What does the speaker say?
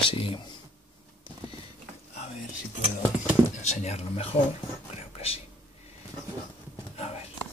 A ver si puedo enseñarlo mejor. Creo que sí. A ver.